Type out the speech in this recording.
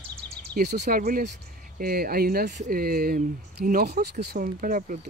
Y estos árboles, hay unos hinojos que son para